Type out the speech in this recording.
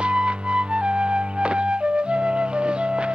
(no speech)